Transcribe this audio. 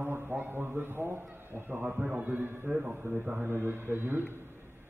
Grande Rose de France, on s'en rappelle en 2016, entraîné par Emmanuel Clayeux.